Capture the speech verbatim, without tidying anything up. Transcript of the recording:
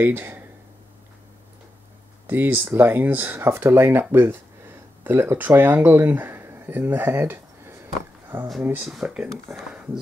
These lines have to line up with the little triangle in, in the head. Uh, let me see if I can.